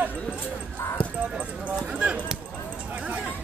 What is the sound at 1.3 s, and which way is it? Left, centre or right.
Speech, right.